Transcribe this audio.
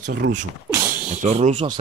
Eso es ruso. Eso es ruso.